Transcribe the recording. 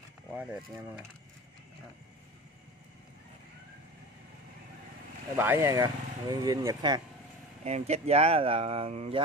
Quá đẹp nha mọi người. Đó. Cái bãi nha, nguyên zin Nhật ha. Em chết giá là giá.